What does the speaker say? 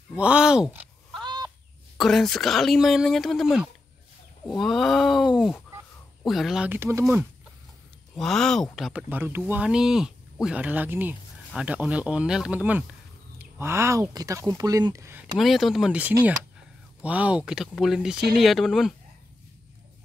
Wow, keren sekali mainannya teman-teman. Wow, wih ada lagi teman-teman. Wow, dapat baru dua nih. Wih, ada lagi nih. Ada ondel-ondel teman-teman. Wow, kita kumpulin di mana ya teman-teman? Di sini ya. Wow, kita kumpulin di sini ya teman-teman.